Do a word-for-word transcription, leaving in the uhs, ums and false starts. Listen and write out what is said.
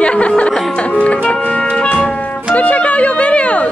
Yeah. Go check out your videos.